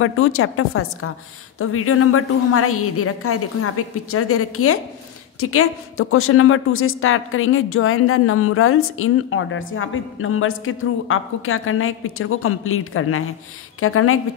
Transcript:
2 chapter first का। तो video number 2 हमारा ये दे रखा है, देखो यहाँ पे एक पिक्चर दे रखी है, ठीक है। तो क्वेश्चन नंबर 2 से स्टार्ट करेंगे। Join the numerals in orders. यहाँ पे नंबर्स के थ्रू आपको क्या करना है, एक पिक्चर को कंप्लीट करना है। क्या करना है, एक